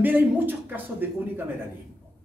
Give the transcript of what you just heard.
También hay muchos casos de unicameralismo.